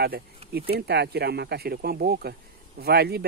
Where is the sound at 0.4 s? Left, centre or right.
Right.